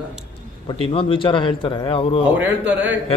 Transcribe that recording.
But ಇನ್ನೊಂದು ವಿಚಾರ ಹೇಳ್ತಾರೆ ಅವರು. ಅವ್ರು ಹೇಳ್ತಾರೆ.